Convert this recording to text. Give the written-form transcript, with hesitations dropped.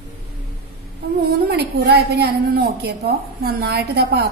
3 മണിക്കൂറായപ്പോൾ ഞാനൊന്ന് നോക്കിയപ്പോൾ നന്നായിട്ട് ഇതാ.